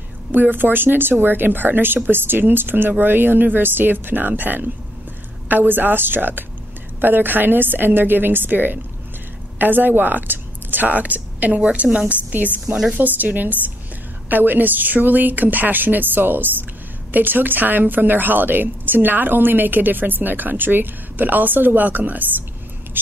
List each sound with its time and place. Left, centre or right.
0.3 s a woman's voice: right